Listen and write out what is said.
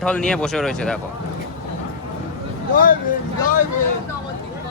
হল নিয়ে বসে রয়েছে দেখো।